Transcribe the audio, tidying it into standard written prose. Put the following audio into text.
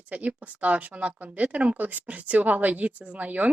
І поставиш. Вона кондитером колись працювала, їй це знайомі.